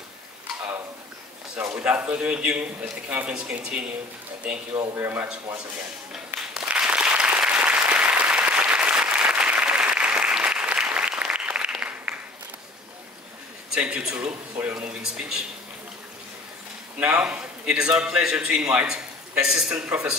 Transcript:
So without further ado, let the conference continue, and thank you all very much once again. Thank you, Tuğrul, for your moving speech. Now, it is our pleasure to invite Assistant Professor.